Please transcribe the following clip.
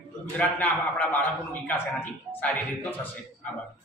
ગુજરાતના આપણા બાળકોનો વિકાસ એનાથી સારી રીતનો થશે. આભાર.